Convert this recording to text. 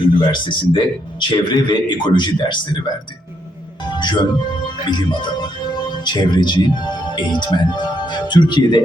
Üniversitesi'nde çevre ve ekoloji dersleri verdi. Jön, bilim adamı, çevreci, eğitmen, Türkiye'de.